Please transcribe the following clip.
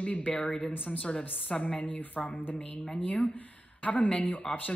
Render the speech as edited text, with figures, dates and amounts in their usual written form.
Be buried in some sort of submenu from the main menu. Have a menu option.